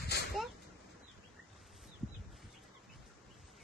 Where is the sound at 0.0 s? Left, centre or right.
Left.